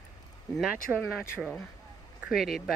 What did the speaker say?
Natural, natural, created by.